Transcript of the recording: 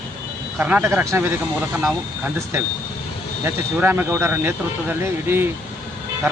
ಕರ್ನಾಟಕ ರಕ್ಷಣಾ ವೇದಿಕೆ ಮೂಲಕ ನಾವು ಖಂಡಿಸ್ತೇವೆ. ಎಚ್. ಶಿವರಾಮೇಗೌಡರ ನೇತೃತ್ವದಲ್ಲಿ ಇಡೀ.